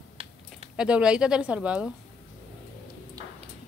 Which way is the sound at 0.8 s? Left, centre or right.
Centre.